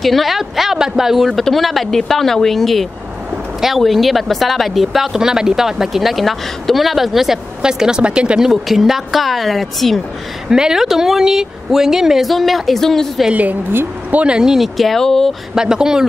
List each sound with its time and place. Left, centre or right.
0.0 s speech: centre
7.6 s speech: centre
8.5 s speech: centre
10.5 s speech: centre
13.3 s a woman's voice: right
14.1 s speech: centre
14.8 s speech: centre
15.5 s speech: centre